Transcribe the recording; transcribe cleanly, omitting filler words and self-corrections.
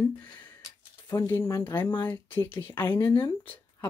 Von denen man dreimal täglich eine nimmt.